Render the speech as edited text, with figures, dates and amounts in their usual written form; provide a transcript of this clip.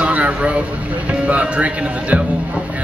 Song I wrote about drinking and the devil.